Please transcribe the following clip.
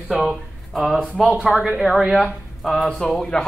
So small target area. So you know.